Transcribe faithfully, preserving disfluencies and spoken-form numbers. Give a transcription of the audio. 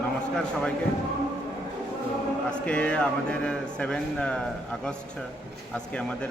নমস্কার সবাইকে। তো আজকে আমাদের সেভেন আগস্ট, আজকে আমাদের।